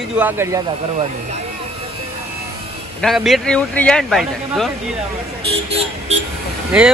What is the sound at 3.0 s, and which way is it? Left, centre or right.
Speech, centre.